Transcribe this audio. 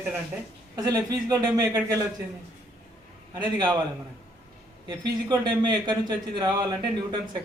అంటే అసలు F equal MA ఎక్కడికి వెళ్ళి వచ్చింది అనేది కావాలి మనకు. F equal MA ఎక్కడి నుంచి వచ్చింది రావాలంటే న్యూటన్.